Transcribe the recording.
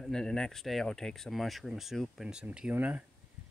And then the next day I'll take some mushroom soup and some tuna.